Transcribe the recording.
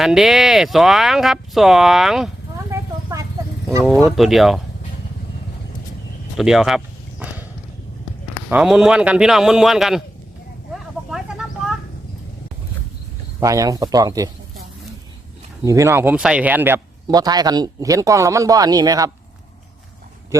อันเด้สองครับสอง ของได้ตัวปัดกัน โอ้ตัวเดียว ตัวเดียวครับเอาม้วนๆกันพี่น้องม้วนๆกัน เอาบอกไว้จะนับบ่ ปลาหยังปลาตองตีนี่พี่น้องผมใส่แผนแบบบ่ทายกันเห็นกล้องแล้วมันบ่อันนี้ไหมครับ